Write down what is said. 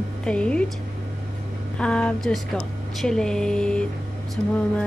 Food. I've just got chili, some hummus.